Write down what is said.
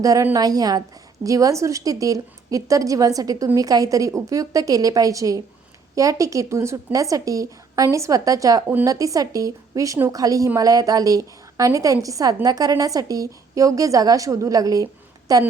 उदाहरण नाही आहात. जीवनसृष्टीतील इतर जीवांसाठी तुम्ही काहीतरी उपयुक्त केले पाहिजे. या टीकेतून सुटण्यासाठी आणि स्वतःच्या उन्नतीसाठी विष्णू खाली हिमालयात आले आणि त्यांची साधना करण्यासाठी योग्य जागा शोधू लागले. त्यांना.